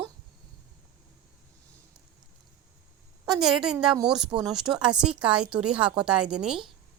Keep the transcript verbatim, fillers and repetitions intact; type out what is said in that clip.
ಒಂದೆರಡರಿಂದ ಮೂರು ಸ್ಪೂನಷ್ಟು ಹಸಿ ಕಾಯಿ ತುರಿ ಹಾಕೋತಾ ಇದ್ದೀನಿ.